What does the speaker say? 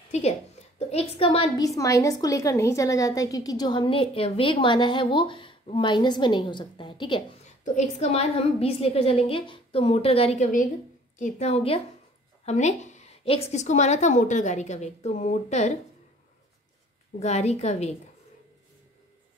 ठीक है, तो x का मान 20 माइनस को लेकर नहीं चला जाता है क्योंकि जो हमने वेग माना है वो माइनस में नहीं हो सकता है। ठीक है, तो x का मान हम 20 लेकर चलेंगे तो मोटर गाड़ी का वेग कितना हो गया, हमने x किसको माना था, मोटर गाड़ी का वेग, तो मोटर गाड़ी का वेग।